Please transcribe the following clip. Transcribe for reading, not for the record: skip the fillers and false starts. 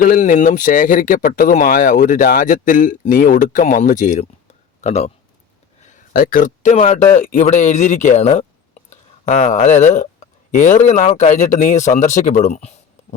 നിന്നും ശേഖരിക്കപ്പെട്ടതുമായ ഒരു രാജ്യത്തിൽ നീ ഒടുക്കം വന്നു ചേരും. കണ്ടോ, അത് കൃത്യമായിട്ട് ഇവിടെ എഴുതിയിരിക്കുകയാണ്. അതായത് ഏറിയ നാൾ കഴിഞ്ഞിട്ട് നീ സന്ദർശിക്കപ്പെടും.